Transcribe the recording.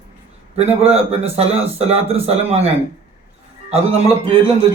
പിന്നെ ഇവിടെ പിന്നെ സ്ഥലത്തിന് സ്ഥലം വാങ്ങാൻ അത് നമ്മളെ പേരിലെന്ത്.